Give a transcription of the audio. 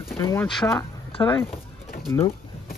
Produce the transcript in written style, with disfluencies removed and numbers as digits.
In one shot today? Nope.